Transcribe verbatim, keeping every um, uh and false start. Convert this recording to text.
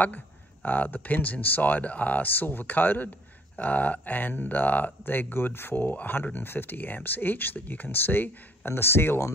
Uh, the pins inside are silver coated, uh, and uh, they're good for a hundred and fifty amps each that you can see, and the seal on